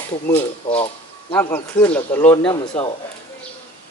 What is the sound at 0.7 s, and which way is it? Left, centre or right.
Bird, left.